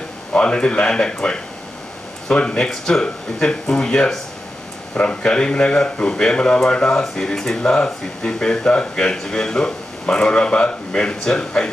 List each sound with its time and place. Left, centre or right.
0.3 s speech: centre
7.0 s speech: centre